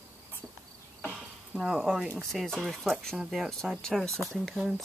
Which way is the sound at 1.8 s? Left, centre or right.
Centre.